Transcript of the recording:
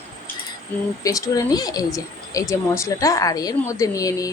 Paste করে নিয়ে এই যে মশলাটা, আর এর মধ্যে নিয়ে নিই।